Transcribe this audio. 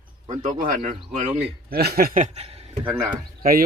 ฝนตกมาหันหัวลงนี่ ข้างหน้า ใคร